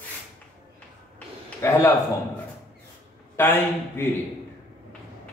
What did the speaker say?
पहला formula time period.